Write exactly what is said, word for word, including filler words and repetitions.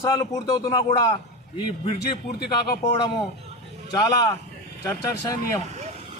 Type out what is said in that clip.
సంవత్సరాలు పూర్తవుతున్నా కూడా ఈ బ్రిడ్జి పూర్తి కాకపోవడము చాలా చర్చనీయం.